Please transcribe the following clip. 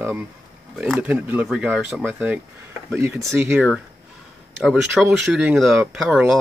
Independent delivery guy or something, I think. But you can see here, I was troubleshooting the power.